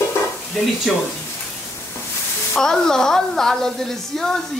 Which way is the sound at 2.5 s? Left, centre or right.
Centre.